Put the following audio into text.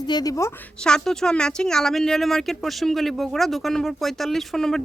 দিয়ে দিব। সার্থ ছোঁয়া ম্যাচিং, আলামিন রেলওয়ে মার্কেট, পশ্চিমগলি, বগুড়া, দোকান নম্বর 45, ফোন নম্বর।